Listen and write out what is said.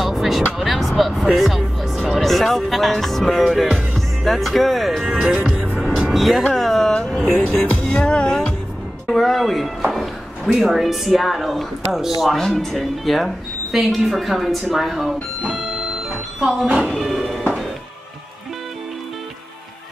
Selfish motives, but for selfless motives. Selfless motives. That's good. Yeah. Yeah. Where are we? We are in Seattle, Washington. Yeah. Thank you for coming to my home. Follow me.